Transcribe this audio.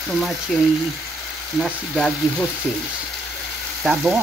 Tomate aí na cidade de vocês, tá bom?